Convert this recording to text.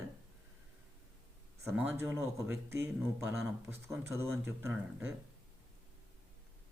సమాజంలో ఒక వ్యక్తి నువ్వు పలానా పుస్తకం చదువు అని చెప్తున్నాడంటే.